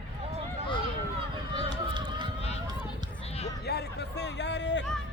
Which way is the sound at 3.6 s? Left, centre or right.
Left.